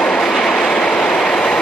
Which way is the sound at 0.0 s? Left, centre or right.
Centre.